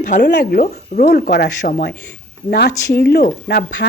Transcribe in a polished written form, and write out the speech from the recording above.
ভালো লাগলো রোল করার সময়, না ছিঁড়লো না।